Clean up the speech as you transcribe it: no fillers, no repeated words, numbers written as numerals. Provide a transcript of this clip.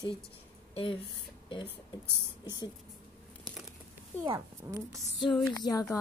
If it, yeah. So yeah, guys.